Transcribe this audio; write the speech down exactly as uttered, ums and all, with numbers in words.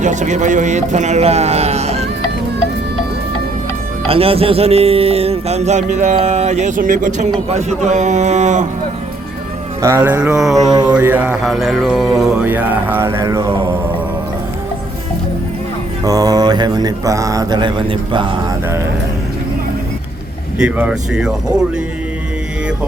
Just give you eternal life. 안녕하세요, 스님. 감사합니다. 예수 믿고 천국 가시죠. 할렐루야, 할렐루야, 할렐루야. Oh, Heavenly Father, Heavenly Father, give us your holy,